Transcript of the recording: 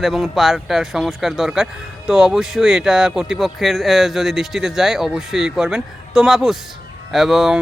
এবং পাড়টার সংস্কার দরকার। তো অবশ্যই এটা কর্তৃপক্ষের যদি দৃষ্টিতে যায় অবশ্যই করবেন। তো মাহফুজ এবং।